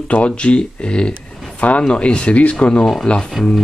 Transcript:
Tutt'oggi fanno e inseriscono la